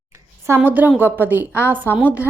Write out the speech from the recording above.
సముద్రం గొప్పది. ఆ సముద్ర.